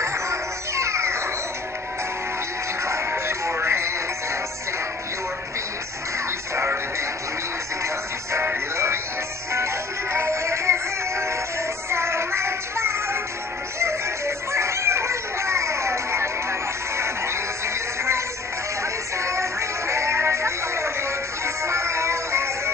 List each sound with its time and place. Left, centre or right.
0.0 s music: right
2.8 s music: right
6.1 s music: right
7.8 s music: right